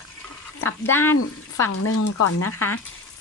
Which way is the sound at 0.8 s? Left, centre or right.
Centre.